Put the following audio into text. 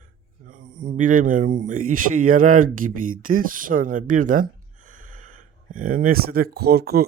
Bilemiyorum, işe yarar gibiydi. Sonra birden neyse de korku.